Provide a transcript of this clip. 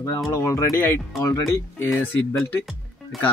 അപ്പോൾ നമ്മൾ already seat belt.